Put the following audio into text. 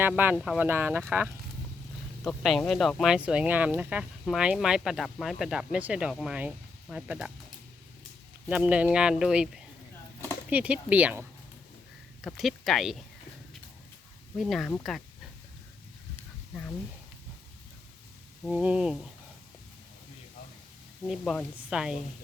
หน้าบ้านภาวนานะคะ ตกแต่งด้วยดอกไม้สวยงามนะคะ ไม้ประดับไม้ประดับไม่ใช่ดอกไม้ ไม้ประดับ ดำเนินงานโดย พี่ทิศเบี่ยง กับทิศไก่ วิน้ำกัด น้ำ นี่บอนไซ